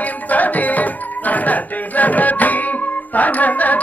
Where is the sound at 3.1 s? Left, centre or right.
Left.